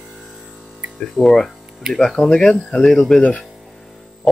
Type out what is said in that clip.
Before I put it back on again, a little bit of